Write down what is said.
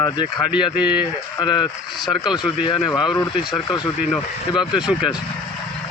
જે ખાડિયાથી અને સર્કલ સુધી અને વાવ રોડથી સર્કલ સુધીનો, એ બાબતે શું કહેશો?